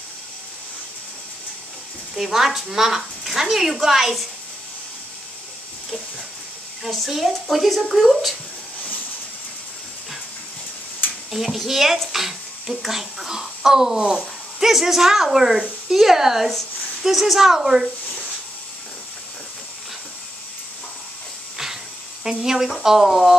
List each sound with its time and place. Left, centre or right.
2.1 s a woman's voice: centre
6.9 s a woman's voice: centre
11.0 s a sound: left
11.3 s a woman's voice: centre
22.4 s a woman's voice: centre